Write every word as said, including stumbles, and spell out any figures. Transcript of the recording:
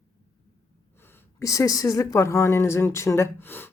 Bir sessizlik var hanenizin içinde.